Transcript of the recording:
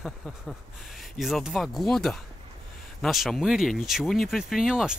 И за 2 года наша мэрия ничего не предприняла.